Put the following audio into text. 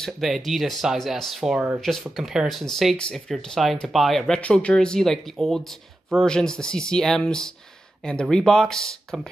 The Adidas size S for just for comparison's sakes, if you're deciding to buy a retro jersey like the old versions, the CCMs and the Reeboks,